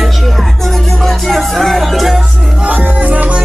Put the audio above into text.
She hot.